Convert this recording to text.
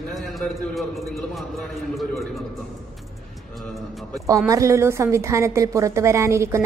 പിന്നെ ഞങ്ങളുടെ അടുത്ത് ഇവർ പറഞ്ഞു, നിങ്ങൾ മാത്രമാണ് ഞങ്ങൾ പരിപാടി നടത്താം. ഒമർ ലുലു സംവിധാനത്തിൽ പുറത്തുവരാനിരിക്കുന്ന.